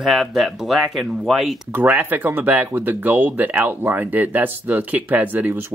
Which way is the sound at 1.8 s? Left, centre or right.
Right.